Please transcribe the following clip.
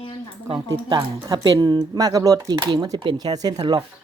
กล่องติดตั้งถ้าเป็นมากับรถจริง ๆ มันจะเป็นแค่เส้นทันล็อก